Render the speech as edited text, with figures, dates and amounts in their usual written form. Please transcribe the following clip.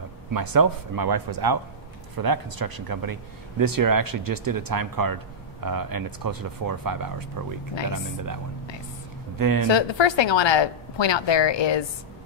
Myself and my wife was out for that construction company. This year I actually just did a time card, and it's closer to 4 or 5 hours per week that I'm into that one. Nice. Then, so the first thing I want to point out there is